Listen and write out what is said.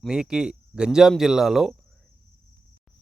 మీకు గంజాం జిల్లాలో.